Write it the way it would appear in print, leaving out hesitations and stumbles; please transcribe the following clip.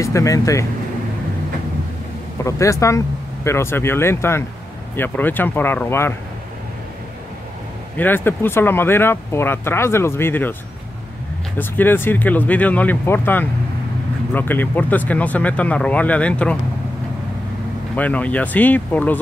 Tristemente, protestan, pero se violentan y aprovechan para robar. Mira, este puso la madera por atrás de los vidrios. Eso quiere decir que los vidrios no le importan. Lo que le importa es que no se metan a robarle adentro. Bueno, y así por los